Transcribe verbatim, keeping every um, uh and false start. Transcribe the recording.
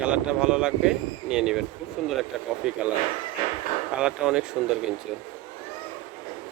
কালারটা ভালো লাগবে নিয়ে নেবেন। খুব সুন্দর একটা কফি কালার, কালারটা অনেক সুন্দর কিন্তু।